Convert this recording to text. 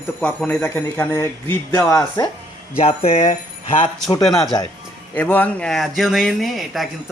কখনোই দেখেন এখানে গ্রিপ দেওয়া আছে যাতে হাত ছুটে না যায়, এবং জেনুইনই এটা কিন্তু।